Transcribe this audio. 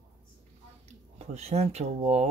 Placenta wall.